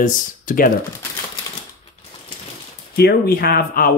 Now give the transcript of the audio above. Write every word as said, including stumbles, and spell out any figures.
Together. Here we have our